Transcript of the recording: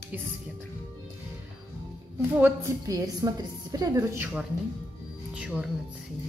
И свет. Вот теперь, смотрите, теперь я беру черный цвет.